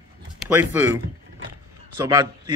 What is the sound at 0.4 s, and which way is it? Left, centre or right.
Speech, centre.